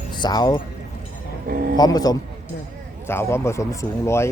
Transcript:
สาว พร้อมผสม สาวพร้อมผสมสูงร้อย